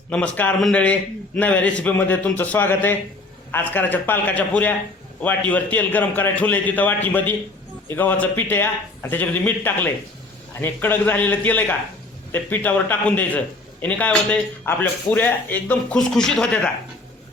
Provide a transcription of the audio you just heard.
नमस्कार मंडळी, नव्या रेसिपीमध्ये तुमचं स्वागत आहे. आज करायच्या पालकाच्या पुऱ्या. वाटीवर तेल गरम करायला ठेवलंय. तिथं वाटीमध्ये हे गव्हाचं पीठ आहे आणि त्याच्यामध्ये मीठ टाकलंय आणि कडक झालेलं तेल आहे का, त्या पिठावर टाकून द्यायचं. याने काय होतंय, आपल्या पुऱ्या एकदम खुसखुशीत होत्या.